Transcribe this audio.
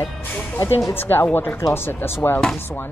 I think it's got a water closet as well, this one.